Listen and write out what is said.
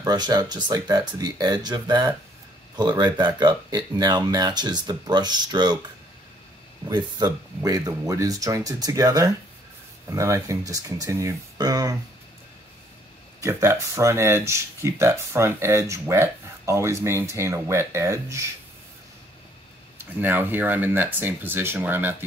Brush out just like that to the edge of that, pull it right back up. It now matches the brush stroke with the way the wood is jointed together. And then I can just continue, boom, get that front edge, keep that front edge wet, always maintain a wet edge. Now here I'm in that same position where I'm at the